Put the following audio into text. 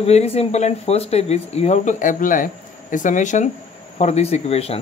Very simple, and first step is you have to apply a summation for this equation.